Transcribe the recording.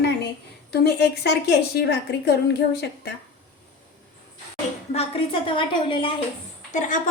तुम्ही एकसारखी अशी भाकरी करून घेऊ शकता. भाकरीचा तवा ठेवलेला आहे, तर आपण.